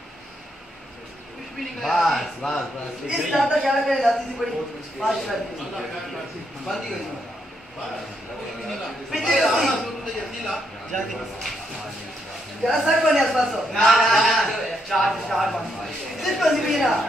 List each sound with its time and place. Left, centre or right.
1.6 s a man's voice: centre
2.4 s a man's voice: centre
3.1 s speech: centre
9.1 s speech: centre
10.9 s speech: centre
12.6 s speech: centre